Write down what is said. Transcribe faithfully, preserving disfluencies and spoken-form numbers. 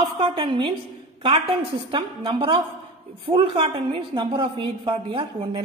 Half cotton means cotton system, number of full cotton means number of eight forty or one.